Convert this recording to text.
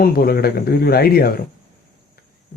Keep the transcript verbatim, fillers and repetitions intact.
போல கிடக்குன்னு சொல்லி ஒரு ஐடியா வரும்.